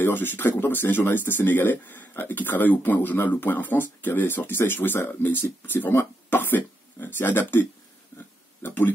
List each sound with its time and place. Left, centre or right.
0.0 s speech: left
8.1 s pig: left
8.6 s speech: left